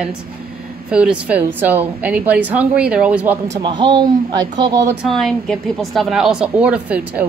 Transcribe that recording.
Food is food. So anybody's hungry, they're always welcome to my home. I cook all the time, give people stuff, and I also order food too.